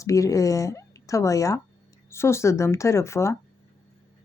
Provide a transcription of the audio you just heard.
Bir tavaya sosladığım tarafı.